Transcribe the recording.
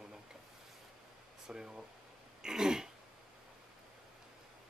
なんかそれを。